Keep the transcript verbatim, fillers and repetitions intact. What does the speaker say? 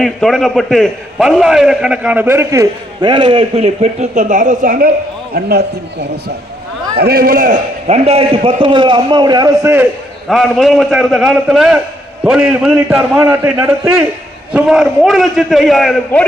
தொடங்கப்பட்டு பல்லாயிரக்கணக்கான பேருக்கு வேலை வாய்ப்புகளை பெற்று தந்த அரசாங்கம் அதிமுக அரசாங்கம். அதே போல ரெண்டாயிரத்தி பத்தொன்பதுல அம்மாவுடைய அரசு, நான் முதலமைச்சர் இருந்த காலத்துல தொழில் முதலீட்டாளர் மாநாட்டை நடத்தி சுமார் மூணு லட்சத்தி ஐயாயிரம் கோடி.